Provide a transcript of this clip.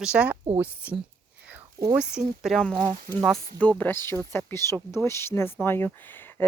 Вже осінь. Осінь, прямо у нас добре, що це пішов дощ, не знаю.